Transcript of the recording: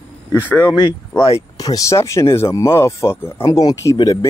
You feel me? Like, perception is a motherfucker. I'm gonna keep it a